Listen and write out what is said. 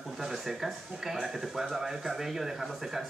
Puntas resecas, para que te puedas lavar el cabello, dejarlo secar.